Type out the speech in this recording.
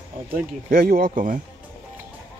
Oh, thank you. Yeah, you're welcome, man.